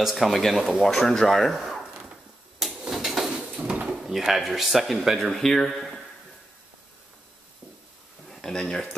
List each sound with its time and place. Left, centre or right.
0.0 s speech: centre
0.8 s speech: centre
2.6 s a sound: centre
3.5 s drawer open or close: right
3.9 s speech: centre
8.3 s speech: centre